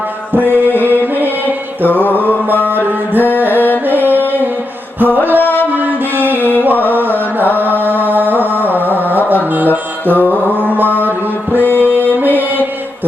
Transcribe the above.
প্রেমে তোমার ধ্যানে হলাম দিওয়ানা, আল্লাহ তোমার প্রেমে।